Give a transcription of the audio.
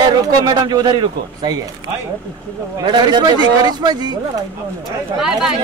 रुको मैडम जी, उधर ही रुको, सही है। मैडम करिश्मा जी, करिश्मा जी। Bye bye.